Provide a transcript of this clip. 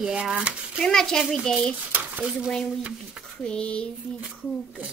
Yeah. Pretty much every day is when we be crazy cooking.